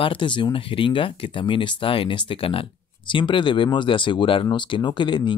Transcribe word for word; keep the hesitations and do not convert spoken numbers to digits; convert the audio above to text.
Partes de una jeringa que también está en este canal. Siempre debemos de asegurarnos que no quede ningún